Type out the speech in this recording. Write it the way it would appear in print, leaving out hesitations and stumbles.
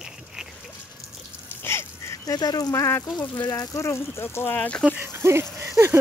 Itu rumah aku, mobil aku, rumah toko aku.